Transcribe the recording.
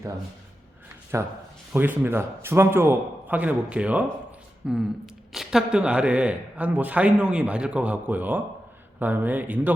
자, 보겠습니다. 주방 쪽 확인해 볼게요. 식탁 등 아래 한 뭐 4인용이 맞을 것 같고요. 그 다음에.